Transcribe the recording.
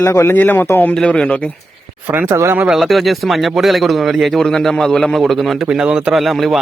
കൊല്ലം ജില്ല മൊത്തം home delivery ഉണ്ട്. ഓക്കെ ഫ്രണ്ട്സ്, അതുപോലെ നമ്മൾ വെള്ളത്തിൽ ജസ്റ്റ് മഞ്ഞപ്പൊടി കലക്കി കൊടുക്കുന്നുണ്ട്, ചേച്ചി കൊടുക്കുന്നുണ്ട്, നമ്മൾ അതുപോലെ നമ്മൾ കൊടുക്കുന്നുണ്ട്. പിന്നെ അതുമാത്രമല്ല നമ്മൾ.